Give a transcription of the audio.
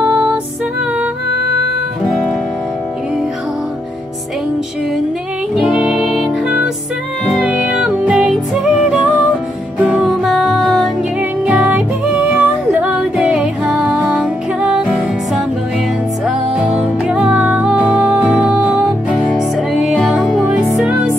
心。如何成全你，然後誰人明知道？顧問懸崖邊一路地行近，三個人就夠，誰也會受。